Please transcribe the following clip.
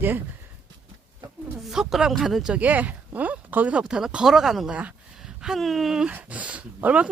이제 석굴암 가는 쪽에, 응? 거기서부터는 걸어가는 거야. 한 얼마큼.